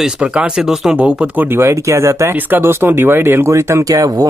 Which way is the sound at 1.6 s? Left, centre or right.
Right.